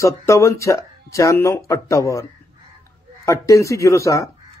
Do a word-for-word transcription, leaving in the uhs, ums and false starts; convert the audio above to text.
सत्तावन्न छ शहाण्णव अठ्ठावन्न अठ्ठ्याऐंशी झिरो सहा.